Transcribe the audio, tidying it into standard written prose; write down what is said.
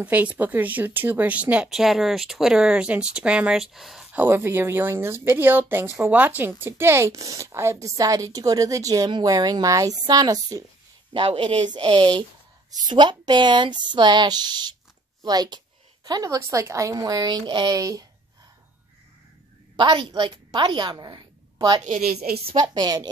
Facebookers, YouTubers, Snapchatters, Twitterers, Instagrammers, however you're viewing this video, thanks for watching. Today, I have decided to go to the gym wearing my sauna suit. Now, it is a sweatband slash, like, kind of looks like I am wearing a body armor, but it is a sweatband.